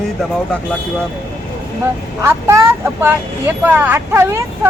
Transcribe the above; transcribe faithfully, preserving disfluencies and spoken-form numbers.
दबाव टाकला किंवा ब- आता प- एक अठ्ठावीस.